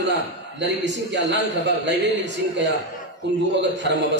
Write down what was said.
ꯂꯥꯏꯔꯤꯛ ꯂꯤꯁꯤꯡ ꯀꯌꯥ ꯂꯥꯟꯈ꯭ꯔꯕ, ꯂꯥꯏꯕ꯭ꯔꯦꯔꯤ ꯂꯤꯁꯤꯡ ꯀꯌꯥ ꯍꯨꯟꯗꯣꯛꯑꯒ ꯊꯔꯝꯃꯕ꯫